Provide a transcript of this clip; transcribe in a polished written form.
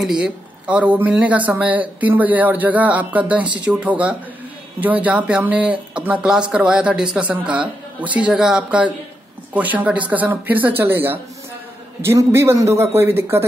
मिलिए और वो मिलने का समय 3 बजे है और जगह आपका the institute होगा, जो जहाँ पे हमने अपना क्लास करवाया था डिस्कशन का, उसी जगह आपका क्वेश्चन का डिस्कशन फिर से चलेगा। जिन भी बंधु का कोई भी दिक्कत है।